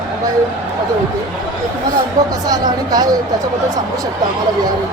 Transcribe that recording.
मुंबईमध्ये होते, तर तुम्हाला अनुभव कसा आला आणि काय त्याच्याबद्दल सांगू शकता आम्हाला विहार?